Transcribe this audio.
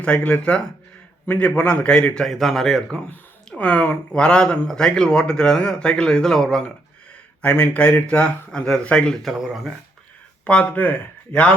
Cycle rickshaw, மிஞ்சி போனால் அந்த கை ரிக்ஷா, இதுதான் நிறைய இருக்கும். வராத சைக்கிள் ஓட்ட தெரியாதவங்க சைக்கிள் இதில் வருவாங்க. ஐ மீன் கை ரிக்ஷா, அந்த சைக்கிள் ரிக்ஷாவில் வருவாங்க. பார்த்துட்டு யார்.